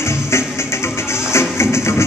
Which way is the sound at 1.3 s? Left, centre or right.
Left.